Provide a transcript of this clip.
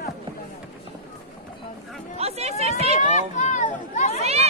Oh, see, see, see.